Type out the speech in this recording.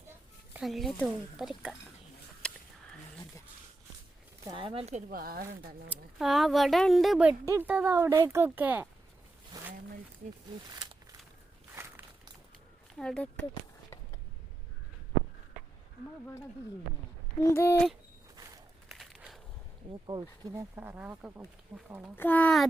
നല്ല തൂപ്പരിക്ക. ചായമത്സ്യം ഒരുപാടുണ്ടല്ലോ. ആ, അവിടെ ഉണ്ട്, വെട്ടിട്ടത് അവിടേക്കൊക്കെ. ചായമത്സ്യം. അവിടേക്ക്. നമ്മളിവിടെ ഇതില്ലേ? എന്ത്? ഈ കൊളിക്കുന്ന താറാവൊക്കെ കൊളിക്കുന്ന കുളം. ആ.